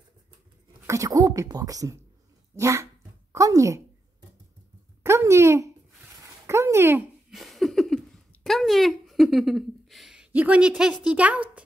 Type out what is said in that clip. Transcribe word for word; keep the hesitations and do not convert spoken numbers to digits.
Garderobeboksen. Ja, kom nu. Kom nu. Kom nu. Kom nu. You gonna test it out?